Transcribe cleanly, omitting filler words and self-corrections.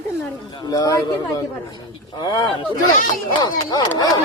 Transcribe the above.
ആ.